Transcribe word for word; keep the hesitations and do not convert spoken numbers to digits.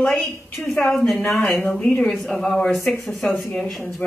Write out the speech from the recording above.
Late two thousand nine, the leaders of our six associations